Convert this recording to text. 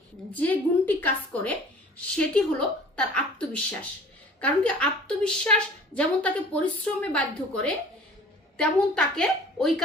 যে গুণটি কাজ করে সেটি হলো তার আত্মবিশ্বাস। কারণ কি, আত্মবিশ্বাস যেমন তাকে পরিশ্রমে বাধ্য করে, তেমন তাকে ওই